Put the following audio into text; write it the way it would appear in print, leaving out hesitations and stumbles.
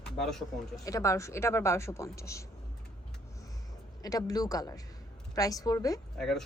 1250। এটা 1200, এটা আবার 1250। এটা blue colour, price পড়বে 1100।